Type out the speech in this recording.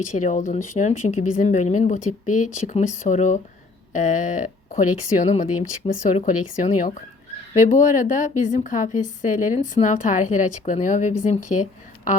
İçeriği olduğunu düşünüyorum. Çünkü bizim bölümün bu tip bir çıkmış soru koleksiyonu mu diyeyim, çıkmış soru koleksiyonu yok. Ve bu arada bizim KPSS'lerin sınav tarihleri açıklanıyor ve bizimki